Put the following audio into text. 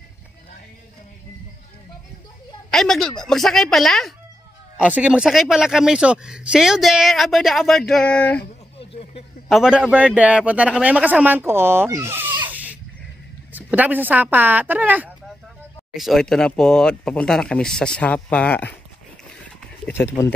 Ay, magsakay pala? Oh, sige, magsakay pala kami. So, see you there. Over there, over there. Over there, over there. Punta na kami. Ay, makasamahan ko, oh. Punta kami sa sapa. Tara na. Guys, oh, ito na po. Papunta na kami sa sapa. Ito, punta.